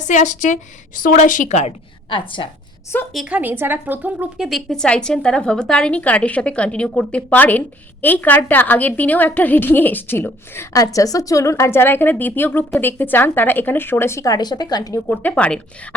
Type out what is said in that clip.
আসছে ষোড়শী কার্ড। আচ্ছা, সো এখানে যারা প্রথম গ্রুপকে দেখতে চাইছেন তারা ভবতারিণী কার্ডের সাথে কন্টিনিউ করতে পারেন। এই কার্ডটা আগের দিনেও একটা রিডিংয়ে এসেছিল। আচ্ছা, সো চলুন, আর যারা এখানে দ্বিতীয় গ্রুপকে দেখতে চান তারা এখানে ষোড়শী কার্ডের সাথে কন্টিনিউ করতে পারেন।